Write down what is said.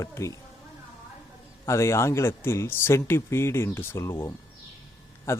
பற்றி. அதை ஆங்கிலத்தில் சென்டிபீடு என்று சொல்லுவோம்.